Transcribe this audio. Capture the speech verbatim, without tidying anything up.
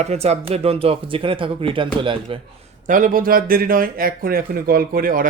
বাটনে চাপ দিলে ড্রোন যেখানে থাকুক রিটার্ন চলে আসবে। তাহলে বন্ধুরা আর দেরি নয়, এক্ষুনি এখনই কল করে অর্ডার।